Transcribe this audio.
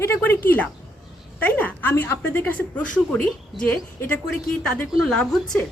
এটা করে কি লাভ, তাই না? আমি আপনাদের কাছে প্রশ্ন করি যে এটা করে কি তাদের কোনো লাভ হচ্ছে?